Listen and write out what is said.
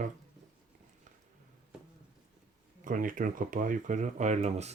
Konnektörün kapağı yukarı ayrılamasın.